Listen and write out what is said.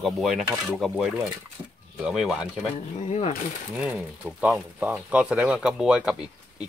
กระบวยนะครับ ดูกระบวยด้วย เหลือไม่หวานใช่ไหม ไม่หวาน ถูกต้องถูกต้อง ก็แสดงว่ากระบวยกับอีก